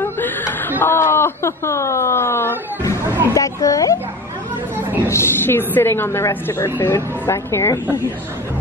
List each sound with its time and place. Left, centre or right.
0.0 s speech: left
3.3 s speech: left
4.7 s a sound: right
5.1 s a woman's voice: left